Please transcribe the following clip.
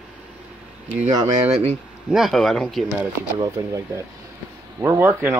You not mad at me? No, I don't get mad at you for little things like that. We're working